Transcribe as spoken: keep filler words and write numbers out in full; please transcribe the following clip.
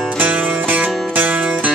(no speech)